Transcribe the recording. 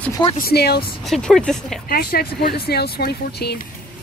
Support the snails. Support the snails. Hashtag support the snails 2014.